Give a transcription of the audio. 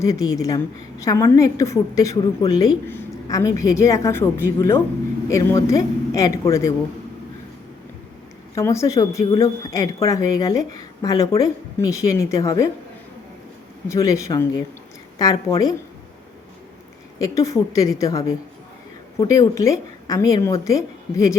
দিয়ে দিলাম। সামান্য একটু ফুটতে শুরু করলেই আমি ভেজে রাখা সবজিগুলো এর মধ্যে অ্যাড করে দেব। সমস্ত সবজিগুলো অ্যাড করা হয়ে গেলে ভালো করে মিশিয়ে নিতে হবে ঝোলের সঙ্গে। তারপরে একটু ফুটতে দিতে হবে। ফুটে উঠলে আমি এর মধ্যে ভেজে